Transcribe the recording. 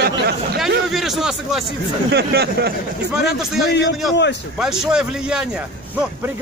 Я не уверен, что она согласится. Несмотря на то, что я имею на нее большое влияние. Но.